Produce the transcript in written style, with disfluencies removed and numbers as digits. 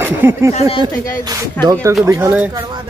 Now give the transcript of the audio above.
Doctor को दिखाना है।